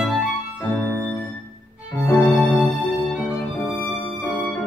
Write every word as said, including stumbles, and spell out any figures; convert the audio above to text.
(no speech)